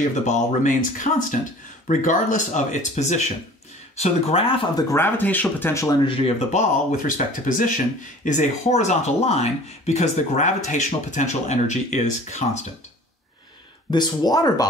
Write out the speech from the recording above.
Of the ball remains constant regardless of its position. So the graph of the gravitational potential energy of the ball with respect to position is a horizontal line because the gravitational potential energy is constant. This water bottle